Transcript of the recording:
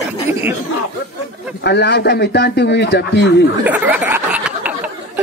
A lau ka mai tan tu mi chapi hi.